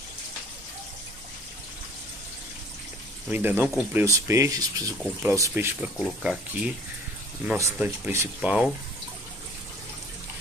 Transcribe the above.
Eu ainda não comprei os peixes, preciso comprar os peixes para colocar aqui no nosso tanque principal.